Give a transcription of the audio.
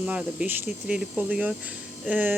Bunlar da 5 litrelik oluyor.